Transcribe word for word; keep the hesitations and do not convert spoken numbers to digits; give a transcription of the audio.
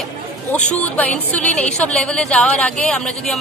ওষুধ বা ইনসুলিন এইসব লেভেলে যাওয়ার আগে আমরা যদি।